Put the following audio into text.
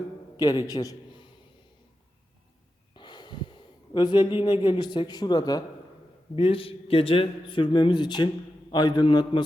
gerekir. Özelliğine gelirsek şurada bir gece sürmemiz için aydınlatması.